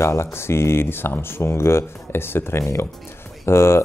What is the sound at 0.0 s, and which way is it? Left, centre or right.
Speech, left.